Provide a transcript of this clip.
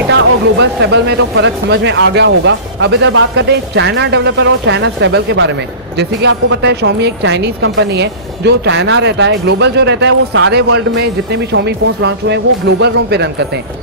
और global stable में तो फर्क समझ में आ गया होगा। अब इधर बात करते हैं चाइना डेवलपर और चाइना स्टेबल के बारे में। जैसे कि आपको पता है Xiaomi एक चाइनीज कंपनी है जो चाइना रहता है। ग्लोबल जो रहता है वो सारे वर्ल्ड में जितने भी Xiaomi phones launch हुए हैं वो ग्लोबल रोम पे रन करते हैं।